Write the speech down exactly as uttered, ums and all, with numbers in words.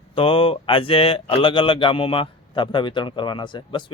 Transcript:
તો આજે અલગ અલગ ગામોમાં ધાબળા વિતરણ કરવાના છે. બસ.